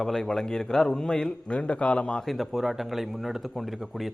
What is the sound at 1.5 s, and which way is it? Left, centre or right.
Speech, left.